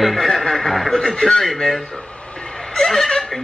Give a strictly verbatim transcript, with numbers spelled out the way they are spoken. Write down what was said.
Look at Curry, man.